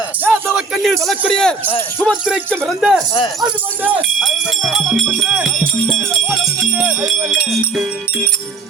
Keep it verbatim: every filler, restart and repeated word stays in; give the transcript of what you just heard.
யாதவ கண்ணீர் சொல்லக்கூடிய சுபத்திரைக்கும் பிறந்த அபிமன்யு, அபிமன்யு, அபிமன்யு.